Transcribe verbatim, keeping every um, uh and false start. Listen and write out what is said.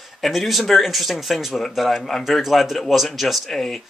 And they do some very interesting things with it that I'm, I'm very glad that it wasn't just a